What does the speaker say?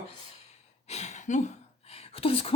Ну, хтось.